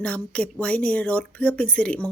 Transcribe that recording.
นำเก็บไว้ในรถเพื่อเป็นสิริมง